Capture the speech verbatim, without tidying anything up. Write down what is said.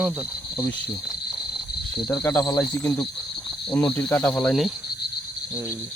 অবশ্য সেটার কাটা ফেলাইছি, কিন্তু অন্যটির কাটা ফেলাই নেই। এই।